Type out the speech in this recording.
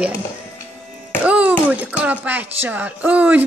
Úgy, a kalapáccsal, úgy.